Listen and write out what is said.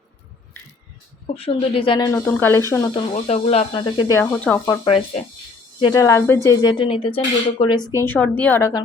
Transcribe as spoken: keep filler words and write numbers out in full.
খুব সুন্দর ডিজাইনের নতুন কালেকশন, নতুন বোরকাগুলো আপনাদেরকে দেওয়া হচ্ছে অফার প্রাইসে। যেটা লাগবে, যে যেটা নিতে চান, দ্রুত করে স্ক্রিনশট দিয়ে অর্ডার।